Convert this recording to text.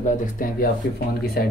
बाद देखते हैं कि आपके फ़ोन की सेटिंग।